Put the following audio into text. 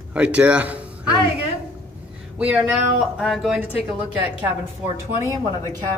Hi, Tia. Hi again. We are now going to take a look at cabin 420, one of the